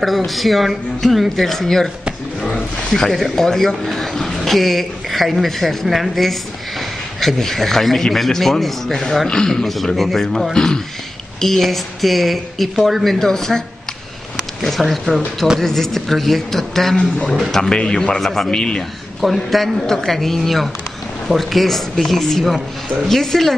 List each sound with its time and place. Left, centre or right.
0.3 s speech: centre
9.3 s a man's voice: centre
11.4 s speech: centre
16.9 s speech: left
17.3 s speech: centre
17.6 s a man's voice: centre
18.2 s a man's voice: centre
18.5 s speech: centre
19.2 s speech: centre